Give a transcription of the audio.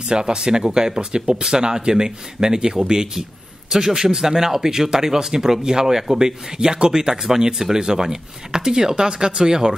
Celá ta synagoga je prostě popsaná těmi jmény těch obětí. Což ovšem znamená opět, že tady vlastně probíhalo jakoby takzvaně civilizovaně. A teď je otázka, co je horší.